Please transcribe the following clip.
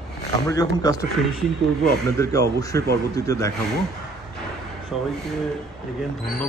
আমরা যখন কাজটা ফিনিশিং করব আপনাদেরকে অবশ্যই পরবর্তীতে দেখাবো। সবাইকে এগেন ধন্যবাদ।